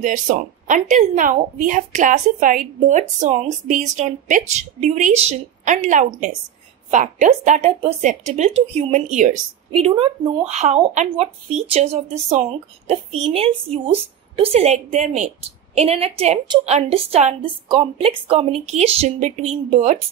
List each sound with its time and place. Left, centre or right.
0.0 s a woman's voice: right